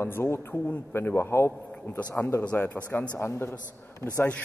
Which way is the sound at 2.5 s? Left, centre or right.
Left.